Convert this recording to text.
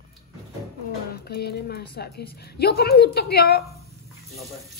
Wah, gayanya masak, guys. Yo kamu utuk yo. Kenapa?